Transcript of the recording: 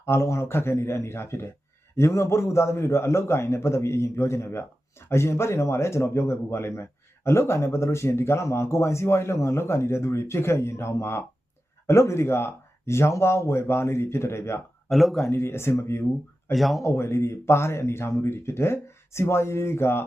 အားလုံးကတော့ခက်ခဲနေတဲ့အနေအထားဖြစ်တယ်။အရင်ဆုံးဗုဒ္ဓသားသမီးတွေအတွက်အလုပ်ကိုင်နဲ့ပတ်သက်ပြီးအရင်ပြောချင်တယ်ဗျ။အရင်ပတ်တင်တော့မှလည်းကျွန်တော်ပြောခဲ့ပူပါလိမ့်မယ်။အလုပ်ကိုင်နဲ့ပတ်သက်လို့ရှိရင်ဒီကာလမှာကိုယ်ပိုင်စီးပွားရေးလုပ်ငန်းလုပ်ကိုင်နေတဲ့သူတွေဖြစ်ခဲ့ရင်တောင်မှအလုပ်လေးတွေကရောင်းပါဝယ်ပါလေးတွေဖြစ်တတ်တယ်ဗျ။အလုပ်ကိုင်လေးတွေအဆင်မပြေဘူး။အရောင်းအဝယ်လေးတွေပါတဲ့အနေအထားမျိုးလေးတွေဖြစ်တယ်။စီးပွားရေးလေးက